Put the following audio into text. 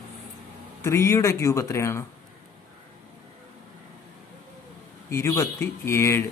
3യുടെ cube എത്രയാണ്? 27.